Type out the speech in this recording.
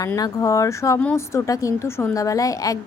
রান্নাঘর সমস্তটা কিন্তু সন্ধ্যাবেলায়।